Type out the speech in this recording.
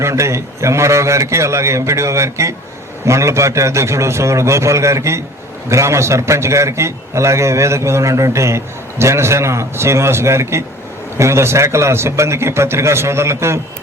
MRO గారికి, అలాగే MPDO గారికి, మండల పార్టీ అధ్యక్షుడు సోదరుడు గోపాల్ గారికి, గ్రామ సర్పంచ్ గారికి, అలాగే వేదిక మీద ఉన్నటువంటి జనసేన శ్రీనివాస్ గారికి, వివిధ శాఖల సిబ్బందికి, పత్రికా సోదరులకు,